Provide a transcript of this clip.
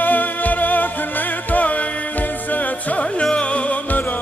Meraklı da Rize çaya.